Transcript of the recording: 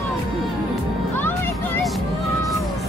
Oh my gosh! Wow!